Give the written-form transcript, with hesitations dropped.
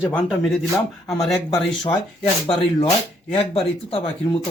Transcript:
যে বানটা মেরে দিলাম, আমার একবারেই সয়, একবারেই লয়, একবারেই তুতা পাখির মতো।